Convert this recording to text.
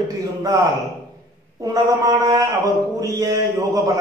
பெற்றிருந்தால் உன்னதமான அவர் கூறிய யோக பல.